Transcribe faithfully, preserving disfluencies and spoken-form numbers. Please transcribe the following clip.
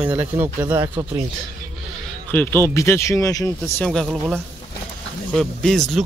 Oynalar knopkada, akvaprint. Xo'p, to'g'ri, bitta tushing, mana shuni bitta syomka qilib bo'lar. Xo'p, без люк.